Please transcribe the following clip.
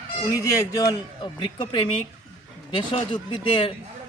উনি যে একজন বৃক্ষপ্রেমিক, ভেষজ উদ্ভিদের।